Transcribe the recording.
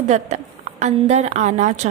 दत्त अंदर आना।